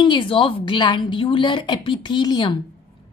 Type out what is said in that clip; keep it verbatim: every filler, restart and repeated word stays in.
Is of glandular epithelium.